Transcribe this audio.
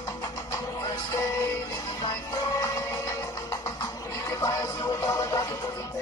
First aid in the ninth grade. You can buy a zoo a dollar, doctor.